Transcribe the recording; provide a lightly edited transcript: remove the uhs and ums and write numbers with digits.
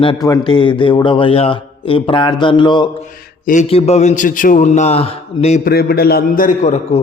దేవుడవయ్యా, ఈ ప్రార్థనలో ఏకీభవించుచు ఉన్న నీ ప్రియబిడ్డలందరి కొరకు.